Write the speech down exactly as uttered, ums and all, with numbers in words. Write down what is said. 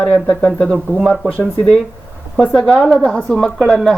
ಅಂತಕ್ಕಂಥದ್ದು two mark questions ಇದೆ. ಹೊಸಗಾಲದ ಹಸು ಮಕ್ಕಳನ್ನ.